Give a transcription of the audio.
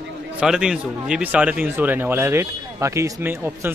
350, ये भी 350 रहने वाला है रेट। बाकी इसमें ऑप्शन।